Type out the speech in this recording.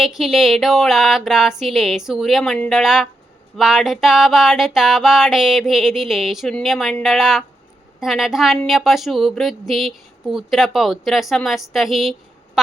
देखिले डोळा ग्रासिले सूर्यमंडळा. वाढता वाढता वाढे भेदिले शून्यमंडळा. धनधान्य पशु वृद्धी पुत्रपौत्र समस्तही.